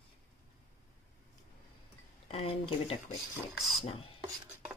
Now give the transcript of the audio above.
And give it a quick mix now.